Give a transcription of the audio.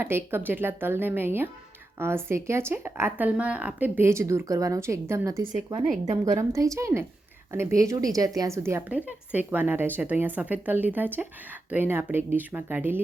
માટે 1 કપ જેટલા તલને મેં અહીંયા શેક્યા છે. આ તલમાં આપણે ભેજ દૂર કરવાનો છે, એકદમ નથી શેકવાના. એકદમ ગરમ થઈ જાય ને અને ભેજ ઉડી જાય ત્યાં સુધી આપણે શેકવાના રહેશે. તો અહીંયા સફેદ તલ લીધા છે, તો એને આપણે એક ડીશમાં કાઢી.